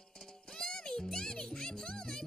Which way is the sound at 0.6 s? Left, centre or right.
Left.